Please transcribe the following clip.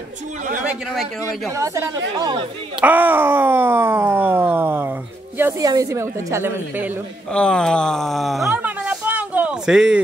Quiero ver, quiero ver, quiero ver yo. Lo va a hacer a los ojos. ¡Ah! Yo sí, a mí sí me gusta echarle el pelo. ¡Ah! Norma, me la pongo. Sí.